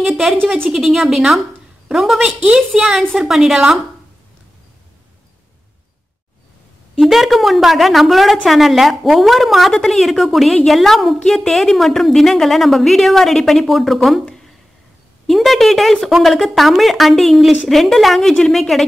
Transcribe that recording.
நீங்க தெரிஞ்சு வச்சுக்கிட்டீங்க அப்படின்னா ரொம்பவே ஈஸியா ஆன்சர் பண்ணிடலாம். இதற்கு முன்பாக நம்மளோட சேனல்ல ஒவ்வொரு மாதத்திலும் இருக்கக்கூடிய எல்லா முக்கிய தேதி மற்றும் தினங்களை நம்ம வீடியோவா ரெடி பண்ணி போட்டிருக்கோம். இந்த டீடைல்ஸ் உங்களுக்கு தமிழ் அண்ட் இங்கிலீஷ் ரெண்டு லாங்குவேஜிலுமே கிடைக்கும்.